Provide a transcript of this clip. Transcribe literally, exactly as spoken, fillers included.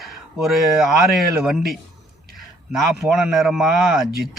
ஒரு ஆறு ஏழு வண்டி. நான் போன நேரமாக ஜித்தா.